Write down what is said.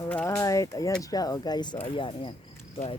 Alright, ayan siya, oh guys, oh, ayan, ayan. Right.